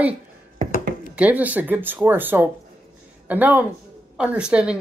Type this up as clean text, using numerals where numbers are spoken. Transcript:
I gave this a good score. So, and now I'm understanding.